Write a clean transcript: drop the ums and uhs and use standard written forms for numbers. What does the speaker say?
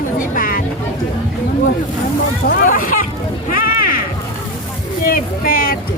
10 บาท 5 7 8